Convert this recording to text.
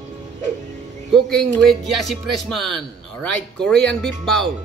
Cooking with Yassi Pressman. Alright, Korean beef bowl.